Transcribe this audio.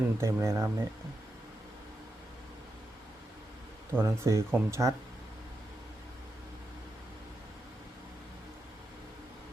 เต็มเลยนะครับเนี่ย ตัวหนังสือคมชัด